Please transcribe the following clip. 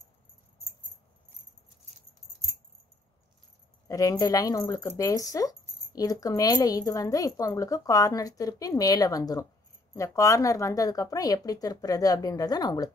ரெண்டு லைன் உங்களுக்கு பேஸு, இதுக்கு மேலே இது வந்து இப்போ உங்களுக்கு கார்னர் திருப்பி மேலே வந்துடும். இந்த கார்னர் வந்ததுக்கப்புறம் எப்படி திருப்புறது அப்படின்றத நான் உங்களுக்கு